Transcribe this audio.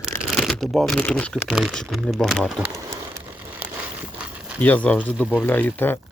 І добавлю трошки перчику, небагато. Я завжди додаю те,